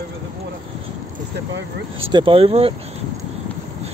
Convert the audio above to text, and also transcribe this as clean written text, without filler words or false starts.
Over the water. Step over it. Step over it.